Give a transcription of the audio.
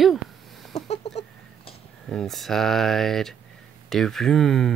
Inside the room.